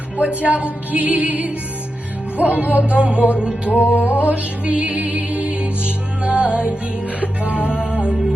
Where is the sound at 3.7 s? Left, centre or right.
Left.